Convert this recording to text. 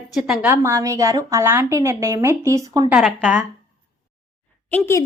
ఖచ్చితంగా మామయ్య గారు అలాంటి నిర్ణయమే తీసుకుంటారక్క. ఇంక.